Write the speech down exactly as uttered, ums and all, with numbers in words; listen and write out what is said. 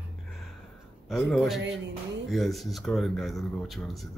I don't know what she. Yes, she's quarreling, guys. I don't know what you want to say.